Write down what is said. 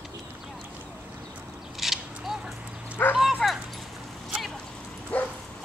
Yeah. Over. Over. Table.